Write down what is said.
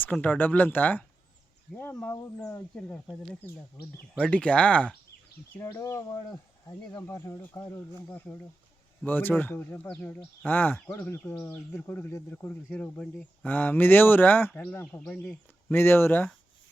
చేసుకుంటావు డబ్బులంతా? ఏం మా ఊర్లో ఇచ్చారు కదా 10 లక్షలు దాకా వడ్డీకి. వడ్డీకా? ఇచ్చినాడు వాడు, అన్నీ సంపాదించినాడు, కారు ఒకటి సంపాదించినాడు. బో చూడు. బుల్లెట్ ఒకటి సంపాదించినాడు. కొడుకులకు ఇద్దరు కొడుకులు చెరువు బండి. మీదే ఊరా? పెళ్ళాంకు బండి. మీదే ఊరా?